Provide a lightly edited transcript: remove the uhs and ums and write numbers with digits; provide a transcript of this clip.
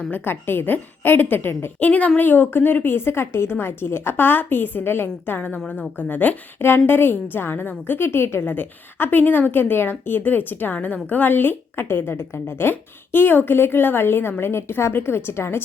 നമ്മൾ കട്ട് ചെയ്ത് എടുത്തിട്ടുണ്ട്. ഇനി നമ്മൾ യോക്കുന്ന ഒരു പീസ് കട്ട് ചെയ്ത് മാറ്റിയില്ലേ, അപ്പോൾ ആ പീസിന്റെ ലെങ്ത്താണ് നമ്മൾ നോക്കുന്നത്. 2.5 ഇഞ്ചാണ് നമുക്ക് കിട്ടിയിട്ടുള്ളത്. അപ്പോൾ ഇനി നമുക്ക് എന്ത് ചെയ്യണം, ഇത് വെച്ചിട്ടാണ് നമുക്ക് വള്ളി കട്ട് ചെയ്തെടുക്കേണ്ടത്. ഈ യോക്കിലേക്കുള്ള വള്ളി നമ്മൾ നെറ്റ് ഫാബ്രിക് വെച്ചിട്ടാണ്.